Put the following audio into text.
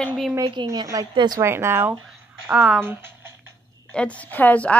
Be making it like this right now. It's because